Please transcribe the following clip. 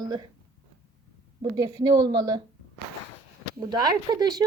Bu Defne olmalı. Bu da arkadaşı.